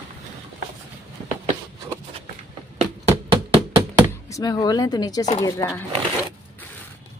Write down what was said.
इसमें होल है तो नीचे से गिर रहा है।